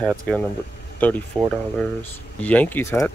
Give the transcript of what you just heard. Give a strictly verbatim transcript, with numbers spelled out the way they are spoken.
Hats get number thirty-four dollars. Yankees hat.